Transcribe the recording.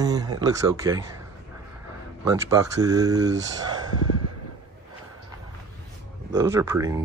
It looks okay. Lunch boxes. Those are pretty